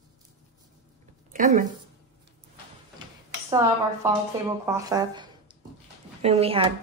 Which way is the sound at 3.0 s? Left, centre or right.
Centre.